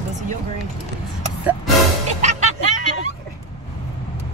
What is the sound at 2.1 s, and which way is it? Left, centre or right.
Music, right.